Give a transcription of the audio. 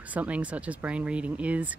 something such as brain reading is.